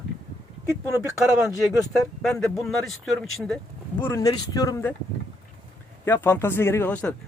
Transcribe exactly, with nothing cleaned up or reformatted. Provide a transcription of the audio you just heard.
Git bunu bir karavancıya göster. Ben de bunları istiyorum içinde. Bu ürünleri istiyorum de. Ya fantaziye gerek yok arkadaşlar.